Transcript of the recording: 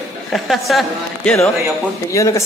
Yan, oh. Yan ang.